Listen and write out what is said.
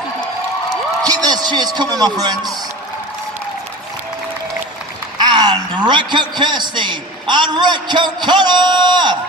Keep those cheers coming, my friends. And Redcoat Kirsty and Redcoat Connor.